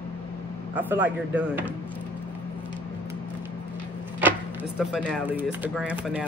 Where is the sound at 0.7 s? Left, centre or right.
Centre.